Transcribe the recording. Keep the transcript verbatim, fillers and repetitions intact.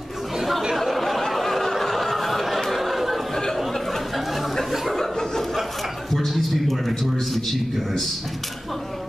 Portuguese people are notoriously cheap, guys.